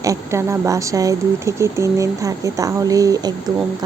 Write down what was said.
একটানা বাসায় 2 থেকে 3 দিন থাকে তাহলেই একদম।